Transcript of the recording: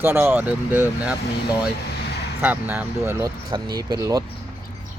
ก็เดิมๆนะครับ มีรอย คราบน้ำด้วยรถคันนี้เป็นรถ